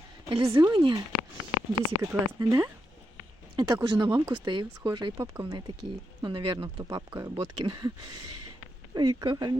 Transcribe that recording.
Лізуня! Дивись, яка класна, да? І так уже на мамку стає схожа, і папка в неї такий, ну, навірно, хто папка Боткін. Ой, яка гарна.